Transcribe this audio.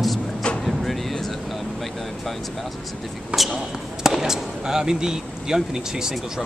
Prospect. It really is. Make no bones about it, it's a difficult time. Yeah, I mean, the opening two singles.